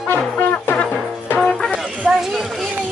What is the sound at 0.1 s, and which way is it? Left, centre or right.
Music, left.